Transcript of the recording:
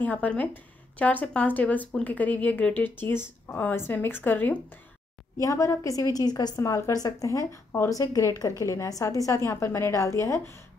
यहाँ पर मैं 4 से 5 टेबल स्पून के करीब ये ग्रेटेड चीज़ इसमें मिक्स कर रही हूँ। यहाँ पर आप किसी भी चीज़ का इस्तेमाल कर सकते हैं और उसे ग्रेट करके लेना है। साथ ही साथ यहाँ पर मैंने डाल दिया है।